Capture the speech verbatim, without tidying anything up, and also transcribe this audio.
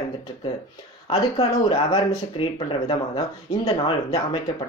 இருந்துட்டு இருக்கு. அதுக்கான ஒரு அவேர்னஸை கிரியேட் பண்ணுற விதமாக தான் இந்த நாள் வந்து அமைக்கப்பட்ட.